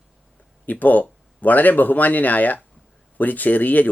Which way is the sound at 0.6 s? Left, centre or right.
Left.